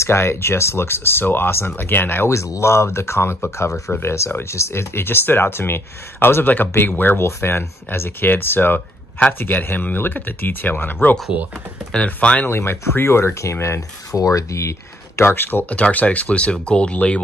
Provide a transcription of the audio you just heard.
This guy just looks so awesome. Again, I always loved the comic book cover for this. So it just stood out to me. I was like a big werewolf fan as a kid, so have to get him. I mean, look at the detail on him. Real cool. And then finally, my pre-order came in for the Darkseid exclusive gold label.